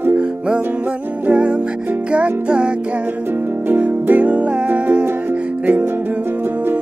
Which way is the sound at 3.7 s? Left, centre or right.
Right.